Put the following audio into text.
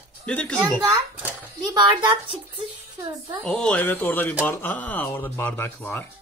Nedir kızım bu? Yanından bir bardak çıktı şurada. Oo evet, orada bir bardak var.